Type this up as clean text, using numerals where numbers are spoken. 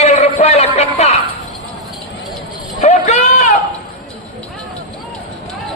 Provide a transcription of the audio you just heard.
రూపాయల కట్ట.